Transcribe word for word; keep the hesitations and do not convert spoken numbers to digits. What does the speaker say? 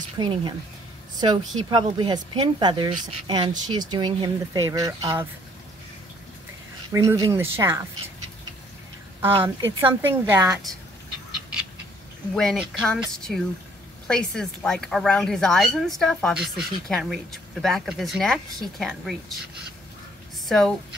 Preening him. So he probably has pin feathers, and she is doing him the favor of removing the shaft. Um, it's something that when it comes to places like around his eyes and stuff, obviously he can't reach. The back of his neck, he can't reach. So.